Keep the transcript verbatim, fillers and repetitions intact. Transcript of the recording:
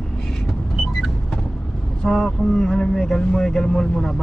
Sa kung halim galmo galmol mo na.